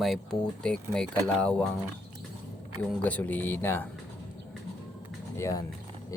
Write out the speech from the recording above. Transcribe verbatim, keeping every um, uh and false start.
May putik, may kalawang yung gasolina. Ayan.